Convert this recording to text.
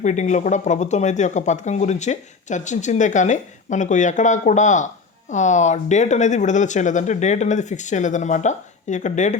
మీటింగ్లో కూడా ప్రభుత్వం అయితే ఈ యొక్క పథకం గురించి చర్చించిందే కానీ మనకు ఎక్కడా కూడా డేట్ అనేది విడుదల చేయలేదు. అంటే డేట్ అనేది ఫిక్స్ చేయలేదన్నమాట. ఈ యొక్క డేట్.